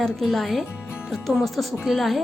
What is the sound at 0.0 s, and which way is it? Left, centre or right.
Speech, centre.